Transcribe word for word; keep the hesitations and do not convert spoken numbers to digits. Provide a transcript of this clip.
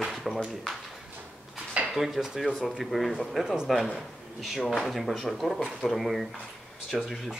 Типа мозги. В итоге остается вот как бы вот это здание, еще один большой корпус, который мы сейчас решили.